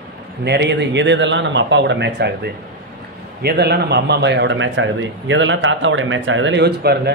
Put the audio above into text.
நிறைய இது எது எதெல்லாம் நம்ம அப்பாவோட மேட்ச் ஆகுது, எதெல்லாம் நம்ம அம்மா அம்மாவோட மேட்ச் ஆகுது, எதெல்லாம் தாத்தாவோட மேட்ச் ஆகுது, இதெல்லாம் யோசிச்சு பாருங்கள்.